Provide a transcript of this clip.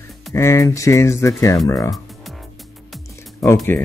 and change the camera. Okay,